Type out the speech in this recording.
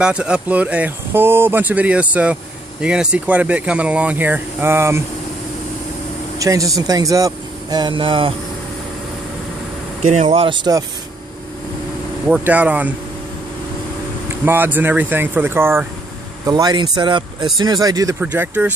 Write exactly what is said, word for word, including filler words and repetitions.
About to upload a whole bunch of videos, so you're gonna see quite a bit coming along here. Um, changing some things up and uh, getting a lot of stuff worked out on mods and everything for the car. The lighting setup, as soon as I do the projectors,